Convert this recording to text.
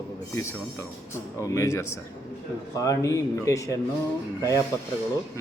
ಈ ಅಂತ ಅವು ಮೇಜರ್ ಸರ್. ಪಹಣಿ, ಮ್ಯೂಟೇಷನ್ನು, ಕ್ರಯಪತ್ರಗಳು.